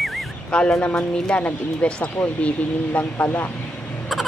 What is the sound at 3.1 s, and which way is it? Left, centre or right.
Speech, left.